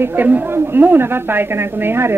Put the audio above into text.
Sitten muuna vapaa-aikana, kun ei.